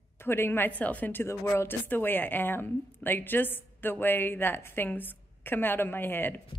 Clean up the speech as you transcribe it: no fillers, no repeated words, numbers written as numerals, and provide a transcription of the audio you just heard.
Putting myself into the world just the way I am, like just the way that things come out of my head.